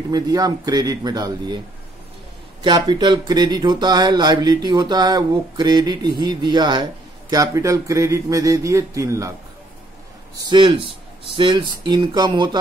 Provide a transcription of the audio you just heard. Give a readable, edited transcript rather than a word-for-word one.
में दिया, हम क्रेडिट में डाल दिए। कैपिटल क्रेडिट होता है, लाइबिलिटी होता है, वो क्रेडिट ही दिया है, कैपिटल क्रेडिट में दे दिए 3 लाख। सेल्स इनकम होता।